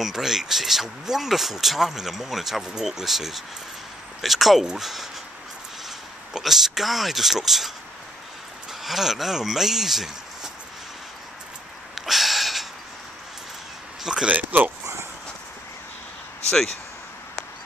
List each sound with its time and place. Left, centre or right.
0.0 s speech: centre
8.8 s speech: centre
11.9 s a sound: centre
14.0 s speech: centre
14.3 s speech: right
16.4 s speech: centre